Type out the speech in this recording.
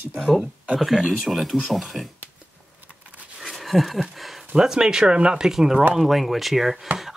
Oh, okay. Appuyez sur la touche entrée. Let's make sure I'm not picking the wrong language here.